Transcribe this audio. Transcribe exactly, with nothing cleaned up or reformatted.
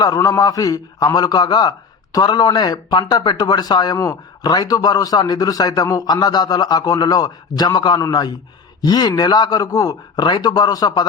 రుణమాఫీ అమలు కాగా త్వరలోనే పంట పెట్టుబడి సాయము, రైతు భరోసా నిధులు సైతము అన్నదాతల అకౌంట్లలో జమ కానున్నాయి. ఈ నెలాఖరుకు రైతు భరోసా పథకం.